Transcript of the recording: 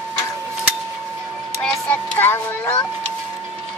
Para sacarlo.